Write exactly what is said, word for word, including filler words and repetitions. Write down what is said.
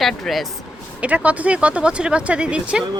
Dress এটা কত থেকে কত বছরের বাচ্চাদের দিচ্ছেন?